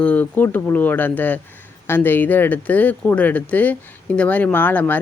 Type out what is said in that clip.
கூட்டு புழுவோட அந்த அந்த இதை எடுத்து கூடை எடுத்து இந்த மாதிரி மாலை மாதிரி.